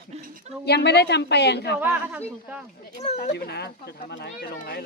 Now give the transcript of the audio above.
ยังไม่ได้ทำแปลงค่ะ ว่าเขาทำถูกต้อง พี่วนาจะทำอะไรจะลงไลฟ์